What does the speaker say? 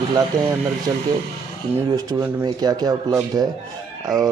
दिखलाते हैं अंदर चल के कि न्यू रेस्टोरेंट में क्या क्या उपलब्ध है। और।